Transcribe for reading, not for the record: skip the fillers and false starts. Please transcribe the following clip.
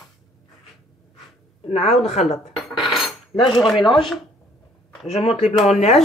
نعاود نخلط. Là je remélange, je monte les blancs en neige.